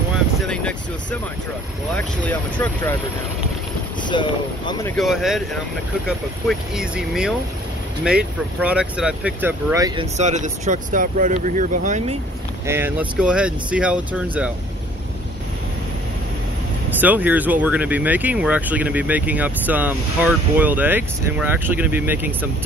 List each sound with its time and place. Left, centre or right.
2.0 s speech: centre
4.1 s speech: centre
4.9 s speech: centre
10.1 s speech: right
12.6 s speech: centre
17.0 s speech: centre